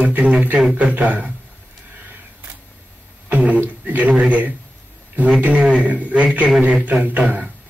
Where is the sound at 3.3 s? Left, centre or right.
Right.